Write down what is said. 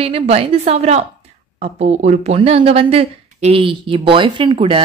பயந்து சாவுறா. அப்போ ஒரு பொண்ணு அங்க வந்து, ஏய் என் பாய் ஃப்ரெண்ட் கூட.